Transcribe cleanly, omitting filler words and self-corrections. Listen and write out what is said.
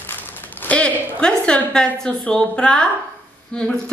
E questo è il pezzo sopra, molto.